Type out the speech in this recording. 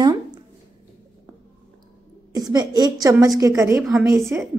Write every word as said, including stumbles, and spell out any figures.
हम इसमें एक चम्मच के करीब हमें इसे।